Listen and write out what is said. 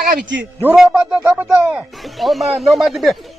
Laga bicche. Juro bade thabe de. O ma, no ma dibe.